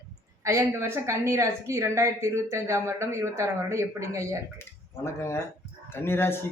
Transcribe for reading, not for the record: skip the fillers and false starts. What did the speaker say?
ஐயா, இந்த வருஷம் கன்னி ராசிக்கு 2025ஆம் வருடம் 26ஆம் வருடம் எப்படிங்க ஐயா இருக்கு? வணக்கங்க. கன்னிராசி.